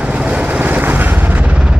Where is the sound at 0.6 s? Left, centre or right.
Right.